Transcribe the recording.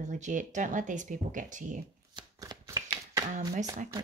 Legit. Don't let these people get to you. Most likely.